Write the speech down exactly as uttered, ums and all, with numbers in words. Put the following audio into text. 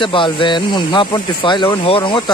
Bal ve an hmun hma pawn tifai lo an haw ringawt a.